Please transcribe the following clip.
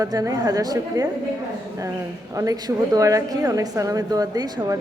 জানাই, হাজার শুক্রিয়া। অনেক শুভ দোয়া রাখি, অনেক সালামের দোয়া দিই সবার।